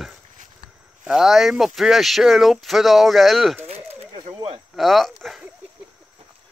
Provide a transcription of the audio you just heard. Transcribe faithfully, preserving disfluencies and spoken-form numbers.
Ja, immer die Füße schön lupfen da, gell? Ja.